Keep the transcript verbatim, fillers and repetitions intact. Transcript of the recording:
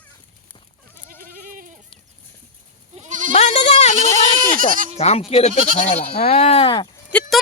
बांधा जावा, मी उभा राहते इथं. काम केलं तर खायला. हा ते.